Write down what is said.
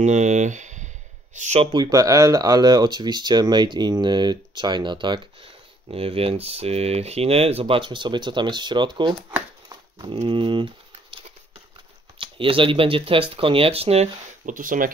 Shopuj.pl, ale oczywiście made in China, tak? Więc Chiny. Zobaczmy sobie, co tam jest w środku. Jeżeli będzie test konieczny, bo tu są jakieś